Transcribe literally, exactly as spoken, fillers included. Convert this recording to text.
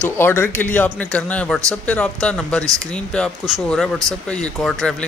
तो ऑर्डर के लिए आपने करना है व्हाट्सएप पे राब्ता, नंबर स्क्रीन पे आपको शो हो रहा है व्हाट्सएप का। ये एक और ट्रैवलिंग।